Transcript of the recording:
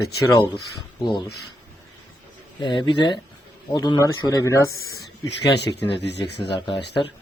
Çıra olur, bu olur. Bir de odunları şöyle biraz üçgen şeklinde dizeceksiniz arkadaşlar.